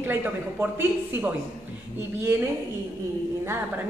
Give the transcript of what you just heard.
Clayton me dijo, por ti sí voy. Y viene y nada, para mí.